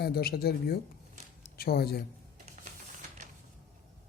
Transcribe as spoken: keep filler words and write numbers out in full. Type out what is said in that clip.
দশ হাজার বিয়োগ ছ হাজার।